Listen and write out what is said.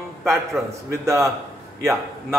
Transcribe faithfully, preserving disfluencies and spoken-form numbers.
patterns with the, yeah, now.